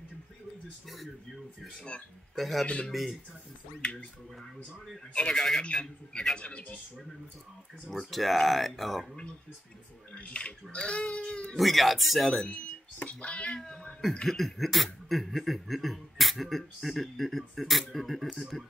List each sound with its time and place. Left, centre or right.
2.3 s speech: centre
2.6 s speech: left
2.9 s chuckle: centre
3.8 s speech: left
5.3 s speech: centre
7.9 s chuckle: centre
10.1 s speech: left
11.5 s chuckle: centre
12.4 s speech: left
13.6 s speech: centre
14.2 s chuckle: centre